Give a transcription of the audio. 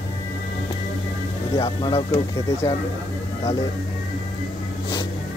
যদি আপনারাও কেউ খেতে চান তাহলে।